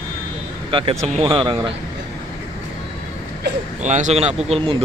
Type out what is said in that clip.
Kaget semua orang-orang. Langsung kena pukul mundur.